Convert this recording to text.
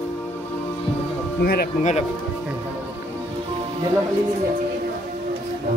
Menghadap, menghadap. Biar nampak lilinnya.